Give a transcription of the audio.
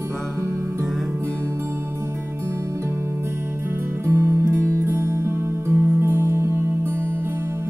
Fly and you.